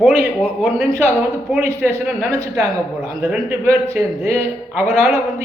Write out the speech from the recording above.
ஒரு நிமிஷம் அதை வந்து போலீஸ் ஸ்டேஷனை நினச்சிட்டாங்க போல். அந்த 2 பேர் சேர்ந்து அவரால் வந்து.